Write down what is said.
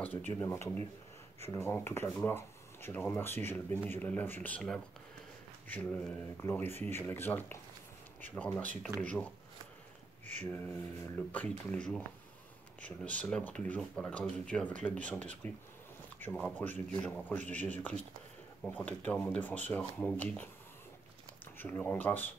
De Dieu, bien entendu. Je lui rends toute la gloire. Je le remercie, je le bénis, je l'élève, je le célèbre, je le glorifie, je l'exalte. Je le remercie tous les jours. Je le prie tous les jours. Je le célèbre tous les jours par la grâce de Dieu, avec l'aide du Saint-Esprit. Je me rapproche de Dieu, je me rapproche de Jésus-Christ, mon protecteur, mon défenseur, mon guide. Je lui rends grâce.